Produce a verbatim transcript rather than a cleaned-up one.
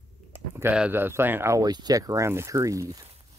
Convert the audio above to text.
Okay, as I was saying, I always check around the trees.